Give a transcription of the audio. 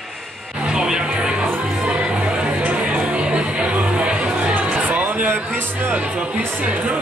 Fan, jag är pissnödig. Får jag pissa?